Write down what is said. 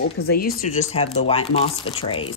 Because they used to just have the white Mosfa trays.